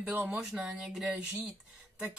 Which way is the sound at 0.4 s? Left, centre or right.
Centre.